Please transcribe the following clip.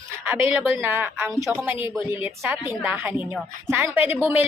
Available na ang Choco Mani Bulilit sa tindahan ninyo. Saan pwede bumili?